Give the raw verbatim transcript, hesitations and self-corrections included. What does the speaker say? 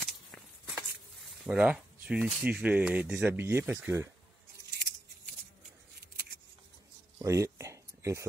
Voilà, celui-ci je l'ai déshabillé parce que, vous voyez, les feuilles.